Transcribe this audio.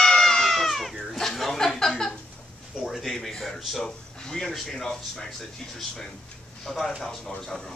Your principal here nominated you for A Day Made Better. So we understand at OfficeMax that teachers spend about $1,000 out of their own.